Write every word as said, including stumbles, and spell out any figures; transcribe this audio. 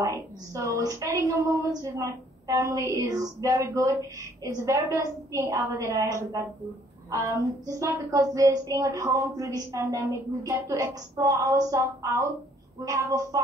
So spending the moments with my family is very good. It's the very best thing ever that I ever got to. Um, just not because we're staying at home through this pandemic, we get to explore ourselves out. We have a fun.